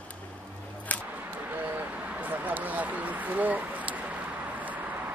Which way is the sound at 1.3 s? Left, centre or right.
Right.